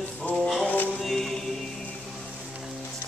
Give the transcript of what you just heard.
For me.